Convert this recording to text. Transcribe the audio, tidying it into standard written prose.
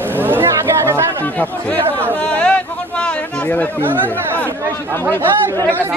মাছ কি খাচ্ছে? সিরিয়ালে তিনটে। আমরা এই পুকুরে।